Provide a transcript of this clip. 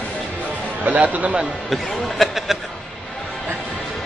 Balato naman.